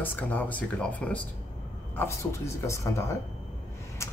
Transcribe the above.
Skandal, was hier gelaufen ist. Absolut riesiger Skandal.